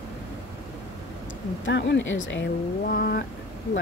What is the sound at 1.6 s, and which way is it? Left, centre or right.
Speech, left.